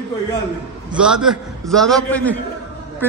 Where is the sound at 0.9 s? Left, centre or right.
Centre.